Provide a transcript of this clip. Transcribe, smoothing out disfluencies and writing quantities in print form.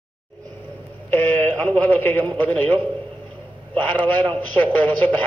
Anigu hadalkayga ma badinayo, waxaan rabaa inaan kusoo koobo saddex.